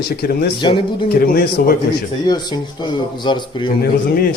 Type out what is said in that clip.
Керівництво, Я не буду нікого керівництво викличе. Дивіться, є ось ніхто зараз прийому Ти не розумієш?